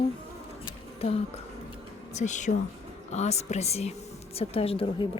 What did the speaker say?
Так, це що? Аспрезі. Це теж дорогий бренд.